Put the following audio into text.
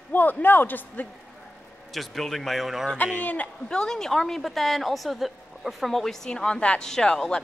Well, no, just the... Just building my own army. I mean, building the army, but then also from what we've seen on that show, let